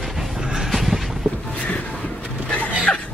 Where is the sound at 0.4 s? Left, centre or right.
Centre.